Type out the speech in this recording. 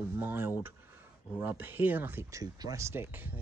Mild rub here, nothing too drastic.